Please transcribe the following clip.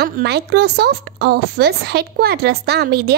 Microsoft office head quarters தான் அமைதியாக.